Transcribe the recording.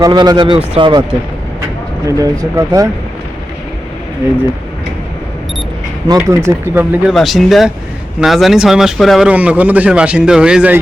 সকালবেলা যাবে ওস্ত্রাভাতে, এটা হচ্ছে কথা। এই যে নতুন চেক রিপাবলিকের বাসিন্দা, না জানি 6 মাস পরে আবার অন্য কোনো দেশের বাসিন্দা হয়ে যায়।